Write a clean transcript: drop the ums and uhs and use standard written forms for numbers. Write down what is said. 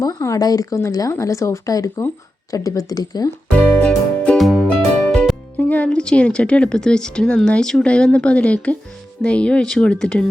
ഹാർഡായിരിക്കുന്നില്ല, നല്ല സോഫ്റ്റായിരിക്കും ചട്ടിപ്പത്തിരിക്ക്. ഇനി ഞാനൊരു ചീനച്ചട്ടി അടുപ്പത്ത് വെച്ചിട്ട് നന്നായി ചൂടായി വന്നപ്പോൾ അതിലേക്ക് നെയ്യ് ഒഴിച്ച് കൊടുത്തിട്ടുണ്ട്.